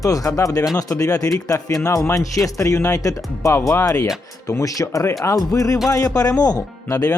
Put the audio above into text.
Хто згадав 99-й рік та фінал Манчестер Юнайтед Баварія, тому що Реал вириває перемогу на